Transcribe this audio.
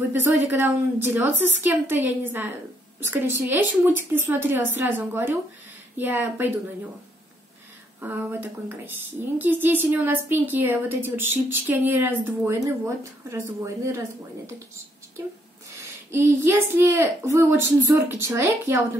В эпизоде, когда он дерется с кем-то, я не знаю, скорее всего, я еще мультик не смотрела, сразу вам говорю, я пойду на него. Вот такой он красивенький. Здесь у него на спинке вот эти вот шипчики, они раздвоены, вот, раздвоенные, раздвоенные такие шипчики. И если вы очень зоркий человек, я вот,